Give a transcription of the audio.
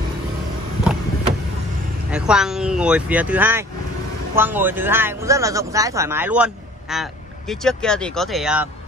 Đấy, khoang ngồi phía thứ hai, khoang ngồi thứ hai cũng rất là rộng rãi thoải mái luôn. Cái trước kia thì có thể.